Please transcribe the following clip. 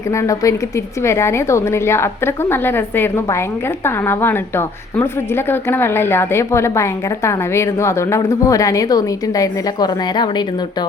കണ്ടപ്പോൾ എനിക്ക് തിരിച്ച് വരാനേ തോന്നുന്നില്ല. അത്രക്കും നല്ല രസമായിരുന്നു. ഭയങ്കര തണവാണ് കേട്ടോ. നമ്മൾ ഫ്രിഡ്ജിലൊക്കെ വെക്കണ വെള്ളമില്ല, അതേപോലെ ഭയങ്കര തണവായിരുന്നു. അതുകൊണ്ട് അവിടുന്ന് പോരാനേ തോന്നിയിട്ടുണ്ടായിരുന്നില്ല. കുറേ നേരം അവിടെ ഇരുന്നു കേട്ടോ.